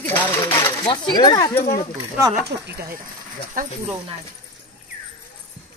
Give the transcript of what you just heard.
ବସିକି ତମ ହାତରୁ ନେବେ। ରହ, ଛୋଟିଟା ହେଇଟା, ତାକୁ ପୁରଉନାହାନ୍ତି।